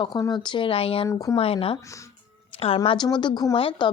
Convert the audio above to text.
তখন হচ্ছে রায়ান ঘুমায় না, আর মাঝে মধ্যে ঘুমায়। তবে।